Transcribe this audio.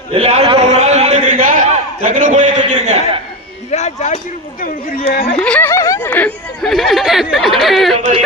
எல்லாருக்கும் ஒரு ஆள் நின்னுக்கிறீங்க, டக்குனு கூடையை தூக்கிடுங்க. இதான் சார்ஜர் முட்டை கொடுக்குறீங்க.